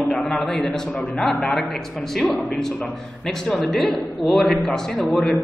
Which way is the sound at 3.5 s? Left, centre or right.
Centre.